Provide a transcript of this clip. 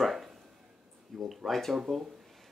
Track. You hold right elbow.